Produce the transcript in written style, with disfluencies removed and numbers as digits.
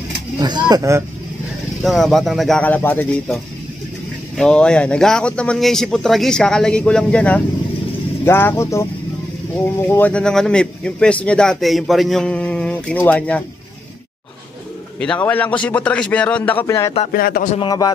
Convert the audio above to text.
Ito nga, batang nagkakalapate dito. Oh, ayan. Naghahakot naman ngayon si Putragis. Kakalagay ko lang dyan, ha. Gahakot, oh. Kumukuha na ng ano, may, yung peso niya dati, yung pa rin yung kinuha niya. Pinakawalan ko si Putragis, pinaronda ko, pinakita ko sa mga bata.